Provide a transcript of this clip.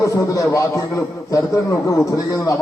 പുസ്തകത്തിലെ വാക്യങ്ങളും ചരിത്രങ്ങളും ഒക്കെ ഉദ്ധരിക്കുന്നത്.